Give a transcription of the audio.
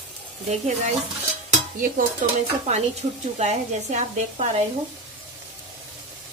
देखिए गाइस, ये कोफ्तों में से पानी छूट चुका है, जैसे आप देख पा रहे हो।